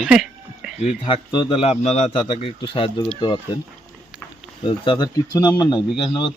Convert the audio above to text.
যদি থাকতো তাহলে আপনারা চাচাকে একটু সাহায্য করতে পারতেন। তো চাচার কিচ্ছু নাম্বার নাই, বিকাশ নাম্বার।